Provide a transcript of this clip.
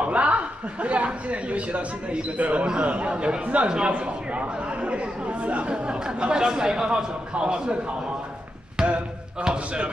啦。对啊，现在又学到新的一个词。对，我知道你要考啦。是啊。下次2号球，考试的考吗？ 2号球在那边。